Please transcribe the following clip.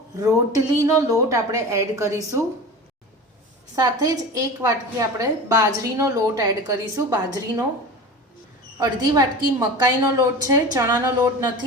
રોટલીનો લોટ આપણે એડ કરીશું. સાથે જ એક વાટકી આપણે બાજરીનો લોટ એડ કરીશું. બાજરીનો. અડધી વાટકી મકાઈનો લોટ છે, ચણાનો લોટ નથી.